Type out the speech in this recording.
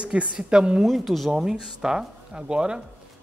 Que excita muitos homens, tá? Agora.